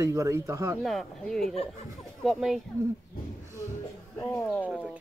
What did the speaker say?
You gotta eat the heart. Nah, you eat it. Got me? Oh.